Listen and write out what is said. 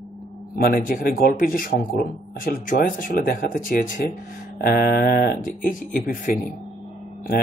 মানে যেখানে গল্পের যে সংকলন, আসলে জয়েস আসলে দেখাতে চেয়েছে যে এই যে এপিফেনি।